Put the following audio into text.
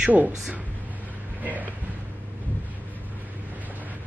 Shorts. Yeah.